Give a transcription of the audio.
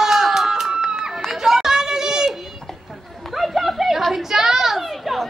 Good job, Annalie! Go, Chelsea! Go, Chelsea!